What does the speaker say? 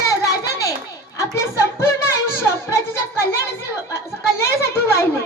राजाने आपले संपूर्ण आयुष्य प्रजेच्या कल्याणासाठी वाहिले.